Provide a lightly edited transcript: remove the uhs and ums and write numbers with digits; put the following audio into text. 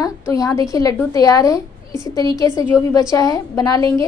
तो यहाँ देखिए लड्डू तैयार है। इसी तरीके से जो भी बचा है बना लेंगे।